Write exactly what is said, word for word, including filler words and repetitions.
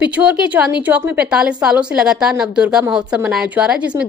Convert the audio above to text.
पिछोर के चांदनी चौक में पैंतालीस सालों से लगातार नवदुर्गा महोत्सव मनाया जा रहा है, जिसमें।